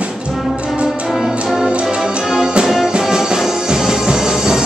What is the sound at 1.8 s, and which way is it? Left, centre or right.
Music, right.